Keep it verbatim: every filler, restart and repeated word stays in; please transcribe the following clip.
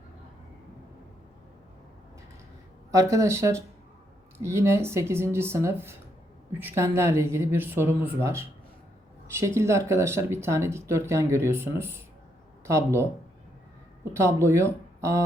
Arkadaşlar yine sekizinci sınıf üçgenlerle ilgili bir sorumuz var. Şekilde arkadaşlar bir tane dikdörtgen görüyorsunuz. Tablo. Bu tabloyu A